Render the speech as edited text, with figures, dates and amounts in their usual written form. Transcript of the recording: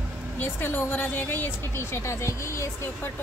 ये इसका लोअर आ जाएगा, ये इसकी टी शर्ट आ जाएगी, ये इसके ऊपर।